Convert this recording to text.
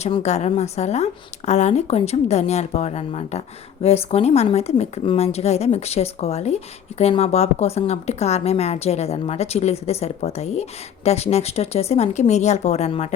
కొంచెం గరం మసాలా, అలానే కొంచెం ధనియాల పౌడర్ అనమాట వేసుకొని మనమైతే మంచిగా అయితే మిక్స్ చేసుకోవాలి. ఇక్కడ నేను మా బాబు కోసం కాబట్టి కారం ఏమి యాడ్ చేయలేదన్నమాట, చిల్లీస్ అయితే సరిపోతాయి. నెక్స్ట్ వచ్చేసి మనకి మిరియాల పౌడర్ అనమాట.